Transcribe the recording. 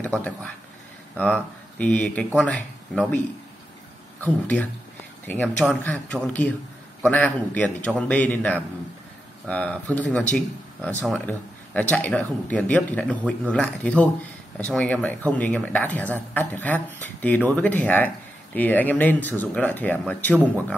Con tài khoản đó thì cái con này nó bị không đủ tiền thì anh em cho con khác, cho con kia. Con A không đủ tiền thì cho con B nên là phương thức thanh toán chính. Đó, xong lại được. Đấy, chạy nó lại không đủ tiền tiếp thì lại đổi ngược lại thế thôi. Đấy, xong anh em lại không thì anh em lại đá thẻ ra áp thẻ khác. Thì đối với cái thẻ ấy thì anh em nên sử dụng cái loại thẻ mà chưa bùng quảng cáo.